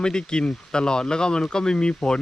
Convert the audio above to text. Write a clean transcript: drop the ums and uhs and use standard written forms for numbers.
ไม่ได้กินตลอดแล้วก็มันก็ไม่มีผล